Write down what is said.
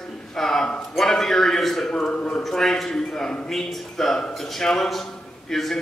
One of the areas that we're trying to meet the challenge is in